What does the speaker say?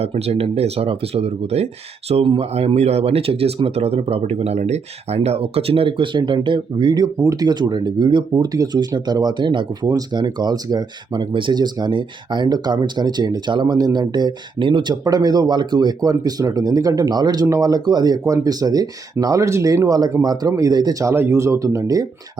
Documents ఏంటంటే SR ఆఫీస్లో దొరుకుతాయి. సో మీరు అవన్నీ చెక్ చేసుకున్న తర్వాతనే ప్రాపర్టీ కొనాలండి. అండ్ ఒక్క చిన్న రిక్వెస్ట్ ఏంటంటే వీడియో పూర్తిగా చూడండి. వీడియో పూర్తిగా చూసిన తర్వాతనే నాకు ఫోన్స్ కానీ, కాల్స్ కానీ, మనకు మెసేజెస్ కానీ అండ్ కామెంట్స్ కానీ చేయండి. చాలామంది ఏంటంటే నేను చెప్పడం ఏదో వాళ్ళకు ఎక్కువ అనిపిస్తున్నట్టుంది. ఎందుకంటే నాలెడ్జ్ ఉన్న వాళ్ళకు అది ఎక్కువ అనిపిస్తుంది. నాలెడ్జ్ లేని వాళ్ళకు మాత్రం ఇదైతే చాలా యూజ్ అవుతుందండి.